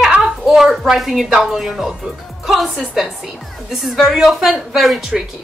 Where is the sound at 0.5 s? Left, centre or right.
Centre.